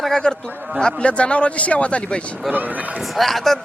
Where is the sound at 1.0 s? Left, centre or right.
Left.